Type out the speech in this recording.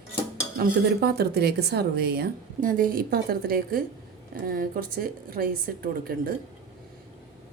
നമുക്കിതൊരു പാത്രത്തിലേക്ക് സെർവ് ചെയ്യാം. ഞാൻ ഈ പാത്രത്തിലേക്ക് കുറച്ച് റൈസ് ഇട്ട് കൊടുക്കുന്നുണ്ട്.